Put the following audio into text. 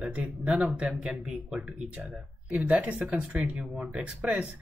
None of them can be equal to each other. If that is the constraint you want to express,